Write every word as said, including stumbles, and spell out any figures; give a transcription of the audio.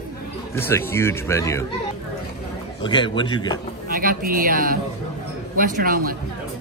This is a huge menu. Okay, what'd you get? I got the uh, Western omelet.